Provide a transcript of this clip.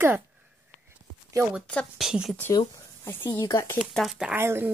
Yo, what's up, Pikachu? I see you got kicked off the island.